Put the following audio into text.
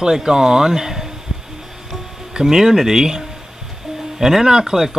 Click on community, and then I click